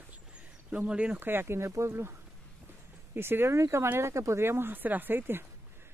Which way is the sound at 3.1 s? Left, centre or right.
Right.